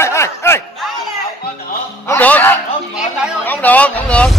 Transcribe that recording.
Ê. Không được. Không được, không được.